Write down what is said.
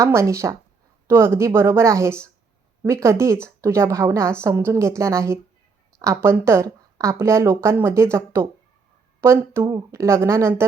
मनीषा, तू अगदी बरोबर आहेस. मी कधीच तुझ्या भावना समजून घेतल्या नाहीत. आपण तर आपल्या लोकांमध्ये जगतो, पण तू लग्नानंतर.